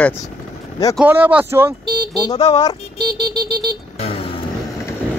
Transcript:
Evet. Ne kornaya basıyorsun? Bunda da var.